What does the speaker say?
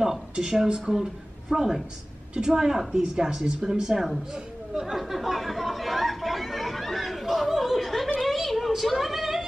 To shows called Frolics to try out these gases for themselves. Oh, I'm an angel, I'm an